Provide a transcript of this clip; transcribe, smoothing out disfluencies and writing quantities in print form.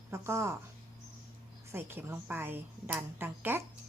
แล้วก็ ใส่เข็มลงไปดันดังแก๊ก